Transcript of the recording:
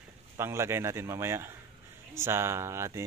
Panglagay natin mamaya sa ating.